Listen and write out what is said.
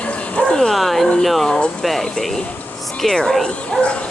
I know, baby. Scary.